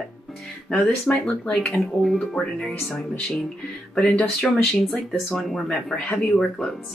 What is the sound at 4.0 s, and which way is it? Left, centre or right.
Speech, centre.